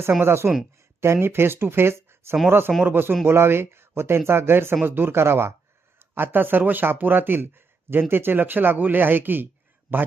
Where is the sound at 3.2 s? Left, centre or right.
Right.